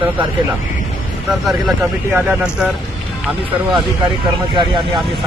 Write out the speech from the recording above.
17 तारखेला कमिटी आल्यानंतर आम्ही सर्व अधिकारी, कर्मचारी आणि आम्ही.